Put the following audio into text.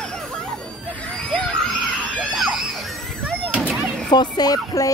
For safe play.